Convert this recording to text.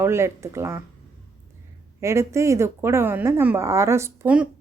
பவுலில் எடுத்துக்கலாம். எடுத்து இது கூட வந்து நம்ம அரை ஸ்பூன்.